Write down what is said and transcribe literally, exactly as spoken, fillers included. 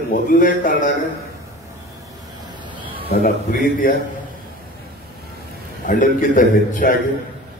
ಮೊದಲನೇ ಕಾರಣನೇ ನನ್ನ ಪ್ರೀತಿಯ ಅಣ್ಣನ್ಕಿಂತ ಹೆಚ್ಚಾಗಿ.